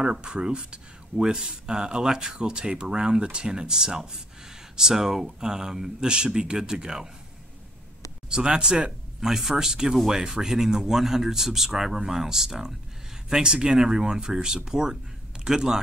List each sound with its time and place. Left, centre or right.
0.0 s speech: right
8.3 s speech: right